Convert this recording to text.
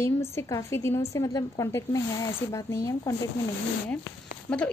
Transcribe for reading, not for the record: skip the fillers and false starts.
मुझसे काफ़ी दिनों से मतलब कांटेक्ट में है, ऐसी बात नहीं है हम कांटेक्ट में नहीं है, मतलब।